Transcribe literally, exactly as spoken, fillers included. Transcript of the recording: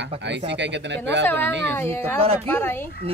Ahí sí que hay que tener cuidado Que no se vayan con los niños. a llegar a Tocar aquí. Topar ahí.